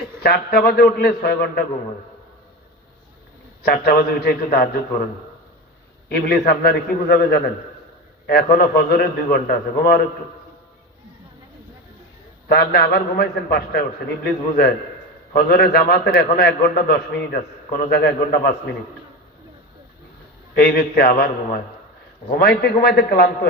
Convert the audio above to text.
4টা বাজে উঠলে 6 ঘন্টা ঘুম হয়। 4টা বাজে উঠে একটু তাহাজ্জুদ পড়েন। ইবলিস আপনার কি বুঝাবে জানেন? এখনো ফজরের 2 ঘন্টা আছে, ঘুমার একটু। তা আপনি আবার ঘুমাইছেন, 5টায় উঠছেন। ইবলিস বুঝায় ফজরের জামাতের এখনো 1 ঘন্টা 10 মিনিট আছে, কোন জায়গায় 1 ঘন্টা 5 মিনিট। এই ব্যক্তি আবার ঘুমায়, ঘুমাইতে ঘুমাইতে ক্লান্ত।